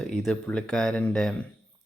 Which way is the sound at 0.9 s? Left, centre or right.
Left.